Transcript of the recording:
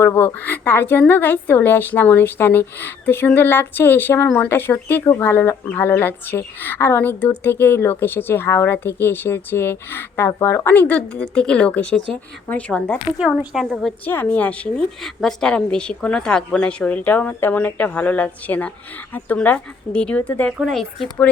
করব, তার জন্য গাইস চলে আসলাম অনুষ্ঠানে। তো সুন্দর লাগছে এসে, আমার মনটা সত্যিই খুব ভালো ভালো লাগছে। আর অনেক দূর থেকে লোক এসেছে, হাওড়া থেকে এসেছে, তারপর অনেক দূর দূর থেকে লোক এসেছে। মানে সন্ধ্যার থেকে অনুষ্ঠান তো হচ্ছে, আমি আসিনি বাস, আর আমি বেশিক্ষণও থাকবো না, শরীরটাও আমার তেমন একটা ভালো লাগছে না। আর তোমরা ভিডিও তো দেখো না, স্কিপ করে।